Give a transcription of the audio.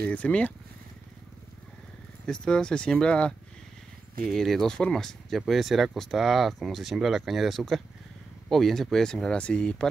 Semilla. Esta se siembra de dos formas. Ya puede ser acostada como se siembra la caña de azúcar, o bien se puede sembrar así.